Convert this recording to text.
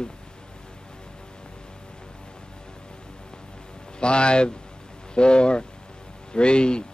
5, 4, 3.